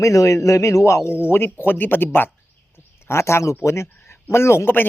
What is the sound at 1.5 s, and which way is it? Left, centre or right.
Speech, left.